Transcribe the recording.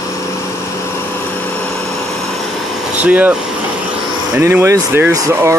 So yeah. And anyways, there's our